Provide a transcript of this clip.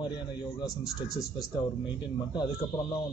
மாதிரியான yogas and stretches first our maintain பண்ணிட்டு அதுக்கப்புறம் தான்.